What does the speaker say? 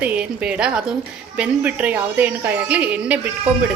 ಏನು ಬೇಡ, ಅದು ಬೆಂದುಬಿಟ್ರೆ ಯಾವುದೇ ಎಣ್ಗಾಯಿ ಆಗಲಿ ಎಣ್ಣೆ ಬಿಟ್ಕೊಂಡ್ಬಿಡುತ್ತೆ.